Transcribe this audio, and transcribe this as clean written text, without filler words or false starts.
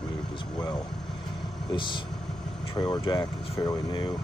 Moved as well. This trailer jack is fairly new.